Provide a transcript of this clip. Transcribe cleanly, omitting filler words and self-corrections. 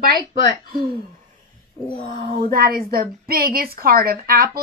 Bike, but whoa, that is the biggest card of Apple.